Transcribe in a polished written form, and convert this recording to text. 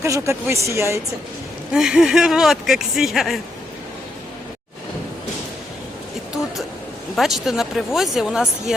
Покажу, как вы сияете. Вот как сияет. І тут, бачите, на Привозі у нас є.